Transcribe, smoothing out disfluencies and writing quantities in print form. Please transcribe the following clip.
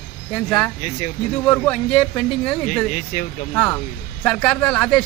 ಏನು ಸರ್, ಇದುವರೆಗೂ ಹಂಗೆ ಪೆಂಡಿಂಗ್ನಲ್ಲಿ ಇರ್ತದೆ. ಸರ್ಕಾರದಲ್ಲಿ ಆದೇಶ.